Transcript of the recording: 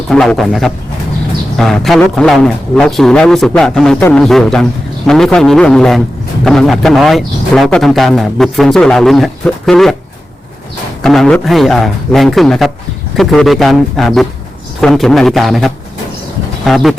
ของเราก่อนนะครับ ถ้ารถของเราเนี่ยเราขี่แล้วรู้สึกว่าทำไมต้นมันเหี่ยวจัง มันไม่ค่อยมีเรี่ยวมีแรงกำลังอัดก็น้อย เราก็ทำการบิดเฟืองโซ่ราวลิ้นเพื่อเรียก กำลังรถให้แรงขึ้นนะครับ ก็คือโดยการบิดทวนเข็มนาฬิกานะครับ บิด